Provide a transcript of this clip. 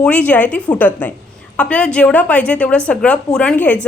पोळी जी आहे ती फुटत नाही. आपल्याला जेवढं पाहिजे तेवढं सगळं पुरण घ्यायचं.